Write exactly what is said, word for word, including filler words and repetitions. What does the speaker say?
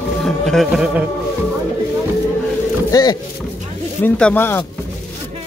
Eh, eh, minta maaf.